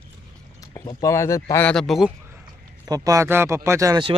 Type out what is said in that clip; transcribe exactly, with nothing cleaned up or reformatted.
पप्पा मारतात पाग. आता बघू पप्पा, आता पप्पाच्या नशिबात.